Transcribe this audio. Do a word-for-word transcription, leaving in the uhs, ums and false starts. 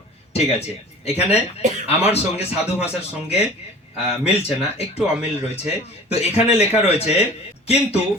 ঠিক আছে, এখানে আমার সঙ্গে সাধু ভাষার সঙ্গে আহ, মিলছে না, একটু অমিল রয়েছে। তো এখানে লেখা রয়েছে, কিন্তু।